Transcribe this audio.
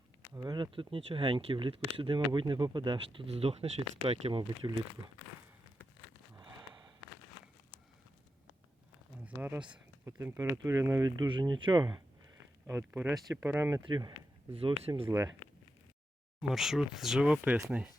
А вигляд тут нічогенький, влітку сюди, мабуть, не попадеш. Тут здохнеш від спеки, мабуть, улітку. А зараз по температурі навіть дуже нічого, а от по решті параметрів зовсім зле. Маршрут живописний.